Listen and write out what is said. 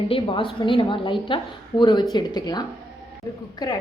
ரெண்டையும் வாஷ் பண்ணி நம்ம லைட்டாக ஊற வச்சு எடுத்துக்கலாம். ஒரு குக்கரை.